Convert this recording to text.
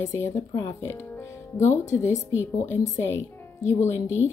Isaiah the prophet, "Go to this people and say, You will indeed